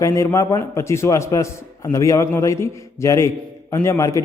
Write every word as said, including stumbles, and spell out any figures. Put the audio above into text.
વાંકાનેરમાં પણ પચીસો આસપાસ નવી આવક નોંધાઈ હતી, જ્યારે અન્ય માર્કેટ.